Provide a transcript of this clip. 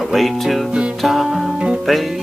Way to the top.